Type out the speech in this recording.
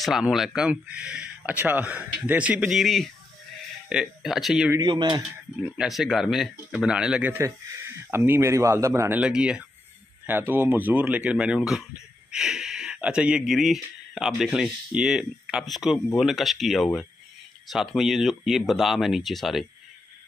अस्सलाम। अच्छा, देसी पंजीरी। अच्छा, ये वीडियो मैं ऐसे घर में बनाने लगे थे, अम्मी मेरी वालदा बनाने लगी है तो वो मज़दूर, लेकिन मैंने उनको अच्छा ये गिरी आप देख लें, ये आप इसको बोले कश किया हुआ है, साथ में ये जो ये बादाम है नीचे सारे।